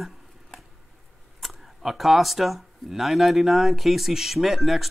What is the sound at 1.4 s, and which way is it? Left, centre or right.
Speech, centre.